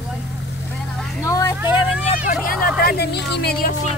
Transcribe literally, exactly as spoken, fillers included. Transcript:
No, es que ella venía corriendo atrás de mí y me dio así.